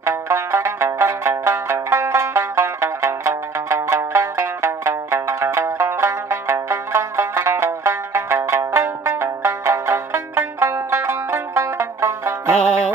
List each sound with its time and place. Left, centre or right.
0.0 s music: right